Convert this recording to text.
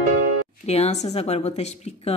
Crianças, agora eu vou estar explicando.